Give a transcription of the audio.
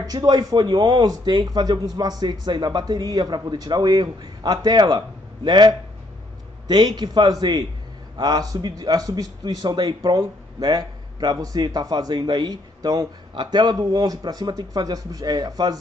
Partir do iPhone 11 tem que fazer alguns macetes aí na bateria para poder tirar o erro. A tela, né? Tem que fazer a substituição da EEPROM, né? Para você tá fazendo aí. Então, a tela do 11 para cima tem que fazer.